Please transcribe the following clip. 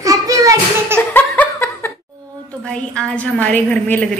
तो भाई आज हमारे घर में लग रही।